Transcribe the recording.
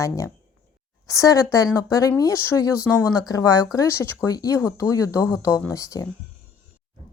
Все ретельно перемішую, знову накриваю кришечкою і готую до готовності.